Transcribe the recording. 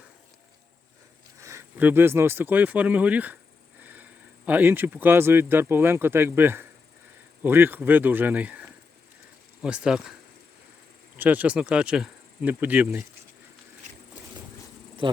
Приблизно ось такої форми горіх, а інші показують Дар Павленко так якби горіх видовжений. Ось так. Чесно кажучи, неподібний. Так.